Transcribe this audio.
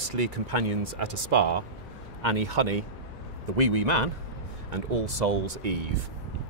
Ghostly Companions at a Spa, Annie Honey, The Wee Wee Man, and All Souls Eve.